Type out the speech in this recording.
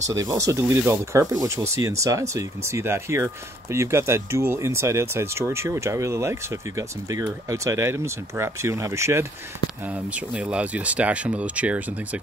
So they've also deleted all the carpet, which we'll see inside, so you can see that here. But you've got that dual inside-outside storage here, which I really like. So if you've got some bigger outside items and perhaps you don't have a shed, certainly allows you to stash some of those chairs and things like